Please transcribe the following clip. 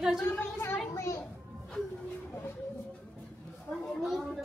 Guys, you come this way?